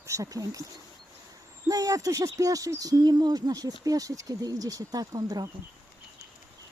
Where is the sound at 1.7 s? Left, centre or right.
Right.